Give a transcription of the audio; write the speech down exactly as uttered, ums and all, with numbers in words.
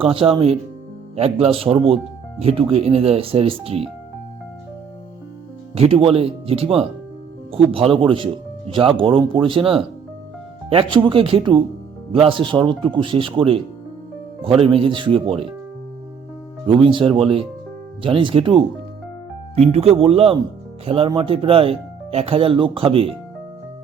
কাঁচা আমের এক গ্লাস শরবত ঘেটুকে এনে দেয় স্যার স্ত্রী। ঘেটু বলে, জেঠিমা খুব ভালো করেছো, যা গরম পড়েছে না। এক চুমুকে ঘেটু গ্লাসে শরবতটুকু শেষ করে ঘরের মেঝেতে শুয়ে পড়ে। রবীন স্যার বলে, জানিস ঘেটু, পিন্টুকে বললাম খেলার মাঠে প্রায় এক হাজার লোক খাবে।